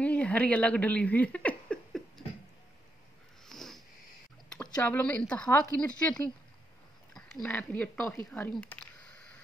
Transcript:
ये हरी अलग डली हुई है। चावलों में इंतहा की मिर्चें थी। मैं फिर ये टॉफ़ी खा रही हूँ।